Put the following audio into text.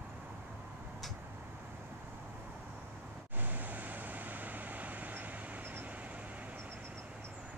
(no speech)